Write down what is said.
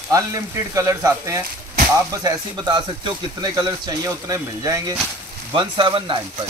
Unlimited colours आते हैं, आप बस ऐसे ही बता सकते हो कितने कलर्स चाहिए, उतने मिल जाएंगे। 1795।